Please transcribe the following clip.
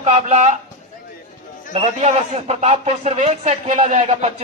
मुकाबला नवदिया वर्सेस प्रतापपुर, सिर्फ एक सेट खेला जाएगा। 25।